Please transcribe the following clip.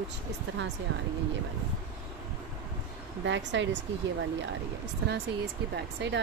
कुछ इस तरह से आ रही है। ये वाली बैक साइड इसकी ये वाली आ रही है, इस तरह से ये इसकी बैक साइड।